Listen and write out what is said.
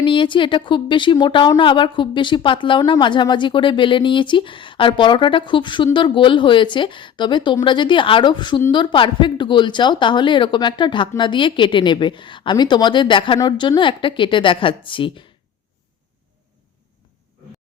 নিয়েছি। এটা খুব বেশি মোটাও না, আবার খুব বেশি পাতলাও না, মাঝামাঝি করে বেলে নিয়েছি। আর পরোটাটা খুব সুন্দর গোল হয়েছে। তবে তোমরা যদি আরও সুন্দর পারফেক্ট গোল চাও তাহলে এরকম একটা ঢাকনা দিয়ে কেটে নেবে। আমি তোমাদের দেখানোর জন্য একটা কেটে দেখাচ্ছি।